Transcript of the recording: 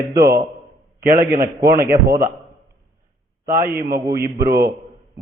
ಎದ್ದು ಕೆಳಗಿನ ಕೋಣೆಗೆ ಹೋದ. ತಾಯಿ ಮಗು ಇಬ್ಬರು.